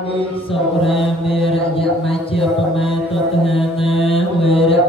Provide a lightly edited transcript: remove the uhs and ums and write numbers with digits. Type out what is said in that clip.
Surāmerayamajjapamādaṭṭhānā veramaṇī